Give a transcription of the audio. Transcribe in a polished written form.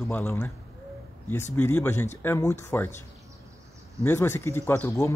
Do balão, né? E esse biriba, gente, é muito forte. Mesmo esse aqui de 4 gomos.